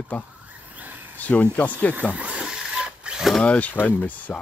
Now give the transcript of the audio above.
Hein. Sur une casquette. Hein. Ouais, je freine, mais ça.